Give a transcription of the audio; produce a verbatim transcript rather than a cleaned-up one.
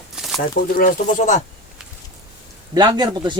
Kahit po dito lang tubos ba? Vlogger po to siya.